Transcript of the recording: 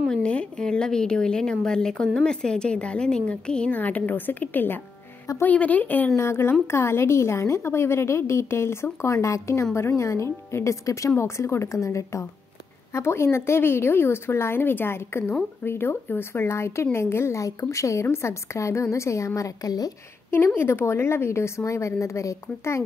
മുന്നേ ഉള്ള വീഡിയോയിലെ നമ്പറിലേക്കൊന്ന് മെസ്സേജ് ചെയ്താൽ നിങ്ങൾക്ക് ഈ നാടൻ റോസ് കിട്ടില്ല. അപ്പോൾ ഇവർ എറണാകുളം കാലടിയിലാണ്. അപ്പോൾ ഇവരുടെ ഡീറ്റെയിൽസും കോൺടാക്റ്റ് നമ്പറും ഞാൻ ഡിസ്ക്രിപ്ഷൻ ബോക്സിൽ കൊടുക്കുന്നുണ്ട് കേട്ടോ. അപ്പോൾ ഇന്നത്തെ വീഡിയോ യൂസ്ഫുള്ളായെന്ന് വിചാരിക്കുന്നു. വീഡിയോ യൂസ്ഫുള്ളായിട്ടുണ്ടെങ്കിൽ ലൈക്കും ഷെയറും സബ്സ്ക്രൈബും ഒന്നും ചെയ്യാൻ മറക്കല്ലേ. ഇനിയും ഇതുപോലുള്ള വീഡിയോസുമായി വരുന്നത് വരേക്കും thank.